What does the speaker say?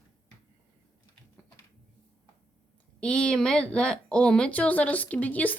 І ми. О, ми цього зараз скібідіста.